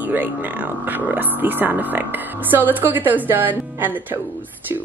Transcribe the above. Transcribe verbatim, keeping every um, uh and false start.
Right now. Crusty sound effect. So let's go get those done, and the toes too.